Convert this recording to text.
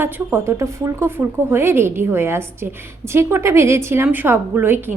পাচ্ছ কতটা ফুলকো ফুলকো হয়ে রেডি হয়ে আসছে। যে কটা ভেজেছিলাম সবগুলোই।